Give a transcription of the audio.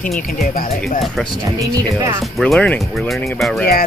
You can do about it. But crusty they need a bath. We're learning about rats. Yeah,